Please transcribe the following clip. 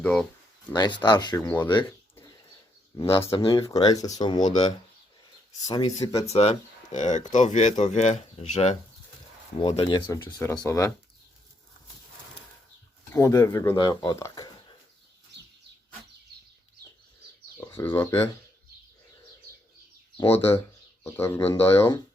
Do najstarszych młodych. Następnymi w kolejce są młode samicy PC. Kto wie, to wie, że młode nie są czystorasowe. Młode wyglądają o tak. O, sobie złapię. Młode o tak wyglądają.